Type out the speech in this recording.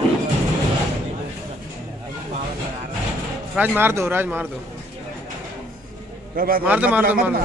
राज मार दो, राज मार दो, मार दो, मार दो, मार दो।